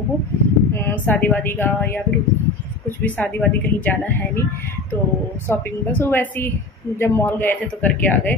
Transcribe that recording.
को शादी वादी का या फिर कुछ भी शादी वादी कहीं जाना है नहीं, तो शॉपिंग बस वो वैसी जब मॉल गए थे तो करके आ गए।